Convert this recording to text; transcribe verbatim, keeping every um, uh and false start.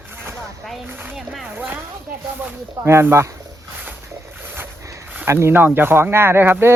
หลอดไปเนี่ยมาว้ายแค่ตัวบ่มีปอง แม่นบ่ อันนี้น้องเจ้าของหน้าเด้อครับเด้อ